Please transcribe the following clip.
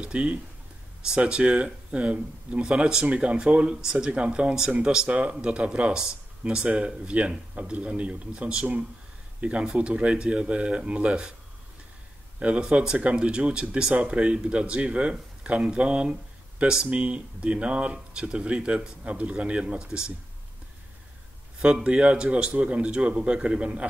Tij, saqë, domethënë aq shumë i kanë fol, saqë kanë thënë se ndoshta do ta vrasë nëse vjen Abdul Ghaniu, domethënë shumë i kanë fut urrejtje dhe mllef. Edhe thotë se kam dëgju që disa prej bidatxhive kanë dhënë 5000 dinar që të vritet Abdul Ghani el-Maqdisi. Thotë Dija gjithashtu e kam dëgju Ebu Bekër ibn.